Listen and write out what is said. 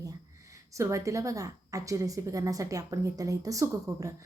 सुरुवातीला बघा, आजची रेसिपी करण्यासाठी आपण घेतलेलं इथं सुकं खोबरं.